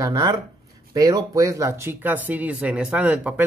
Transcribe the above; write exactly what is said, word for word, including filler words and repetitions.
Ganar, pero pues las chicas sí dicen, están en el papel.